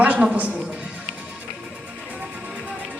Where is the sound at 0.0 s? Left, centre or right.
Right.